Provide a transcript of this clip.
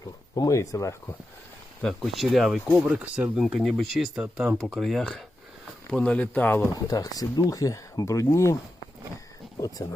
Помиється легко. Так, кучерявий коврик, серединка ніби чиста, там по краях поналітало. Так, сідухи, брудні. Оце.